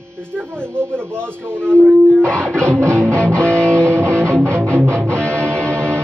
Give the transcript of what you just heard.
There's definitely a little bit of buzz going on right there.